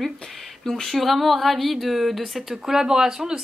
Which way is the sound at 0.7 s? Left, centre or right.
Centre.